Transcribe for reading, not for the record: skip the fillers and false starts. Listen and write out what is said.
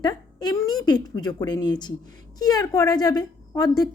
এমনিই পেট পুজো করে নিয়েছি। কি আর করা যাবে, অর্ধেক।